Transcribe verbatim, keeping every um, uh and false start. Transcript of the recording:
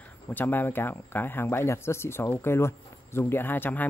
một trăm ba mươi cái, cái hàng bãi Nhật rất xịn sò ok luôn. Dùng điện hai trăm hai mươi.